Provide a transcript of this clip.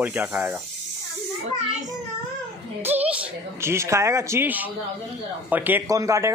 बोल क्या खाएगा? चीज खाएगा? चीज। और केक कौन काटेगा?